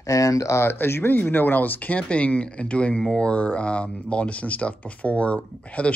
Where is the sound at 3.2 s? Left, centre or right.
Left.